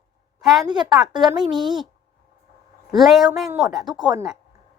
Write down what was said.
แทนที่จะตักเตือนไม่มี เลวแม่งหมดอะทุกคนน่ะ